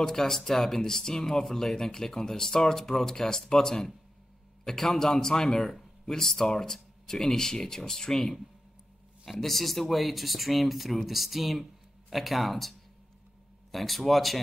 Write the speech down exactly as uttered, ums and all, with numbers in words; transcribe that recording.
Broadcast tab in the Steam overlay, then click on the Start Broadcast button. A countdown timer will start to initiate your stream. And this is the way to stream through the Steam account. Thanks for watching.